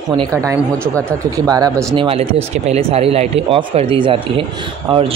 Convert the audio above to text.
होने का टाइम हो चुका था क्योंकि 12 बजने वाले थे, उसके पहले सारी लाइटें ऑफ़ कर दी जाती है। और।